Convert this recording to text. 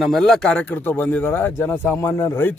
ನಮ್ಮೆಲ್ಲ ಕಾರ್ಯಕರ್ತರು ಬಂದಿದ್ದಾರೆ, ಜನಸಾಮಾನ್ಯ ರೈತರು.